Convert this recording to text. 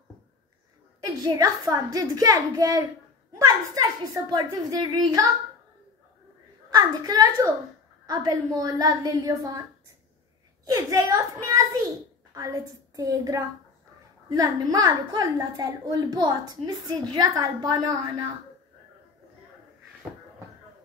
Il-ġiraffa bdiet tgerger. Ma nistax nissaporti f'dir-riħa. Għandek raġun, qabel Mola l-iljunfant. Jien se jgħoddni ħażin, qalet it-tigra. L-annimali kollha telqu 'l bogħod mis-siġra tal-banana.